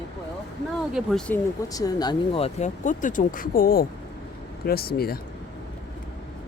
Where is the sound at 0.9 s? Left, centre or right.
Centre.